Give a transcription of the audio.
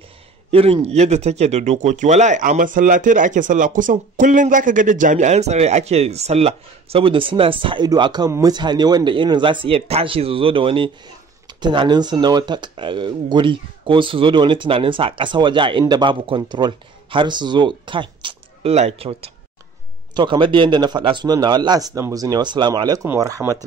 Irin yadda take da dokoki. Wala a masallatai da ake sallah, kusan kullum zaka ga da jami'an tsaro ake sallah, saboda suna sa ido akan mutane wanda irin za su iya tashi su zo da wani tunaninsu na wata guri, ko su zo da wani tunaninsu a ƙasa waje a inda babu control har su zo. Kai, Allah ya kyauta. To, kamar da yadda na faɗa, sunan nawa Las Dan Buzu ne. Wassalamu alaikum wa rahmatullahi.